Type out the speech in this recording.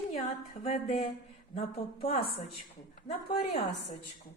Веде на попасочку, на порясочку.